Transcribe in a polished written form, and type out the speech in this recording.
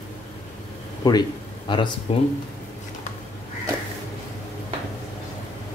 పొడి అర స్పూన్.